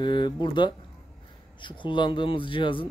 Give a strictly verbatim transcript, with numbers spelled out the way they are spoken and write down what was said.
Burada şu kullandığımız cihazın